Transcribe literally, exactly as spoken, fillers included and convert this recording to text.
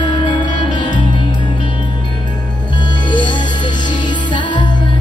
優しさ。